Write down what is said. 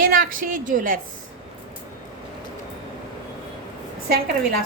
Meenakshi jewellers, Shankar Vilas.